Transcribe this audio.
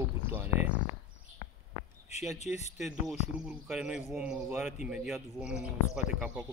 Butoane și aceste două șuruburi cu care noi vom, vă arăt imediat, vom scoate capacul.